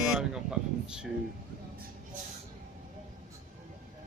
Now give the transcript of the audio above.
Arriving on platform 2.